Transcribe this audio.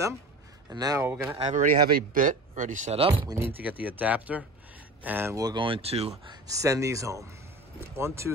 Them. And now I already have a bit already set up. We need to get the adapter and we're going to send these home. 1, 2,